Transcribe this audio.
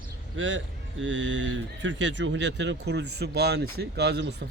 Ve Türkiye Cumhuriyeti'nin kurucusu, banisi Gazi Mustafa.